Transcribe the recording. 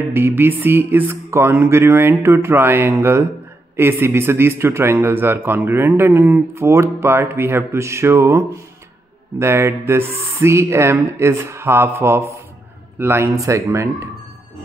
DBC is congruent to triangle ACB. So these two triangles are congruent, and in fourth part we have to show that the CM is half of line segment.